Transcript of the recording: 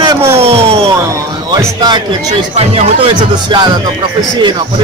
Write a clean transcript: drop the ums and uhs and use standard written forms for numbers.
Ось так, якщо Іспанія готується до свята, то професійно.